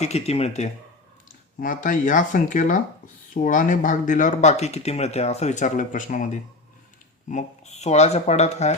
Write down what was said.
किती मिळते? मग आता या संख्येला 16ने भाग दिल्यावर बाकी किती मिळते असं विचारलं प्रश्नामध्ये. मग 16च्या पाड्यात आहे.